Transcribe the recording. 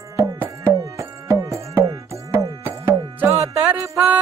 चौतरफा।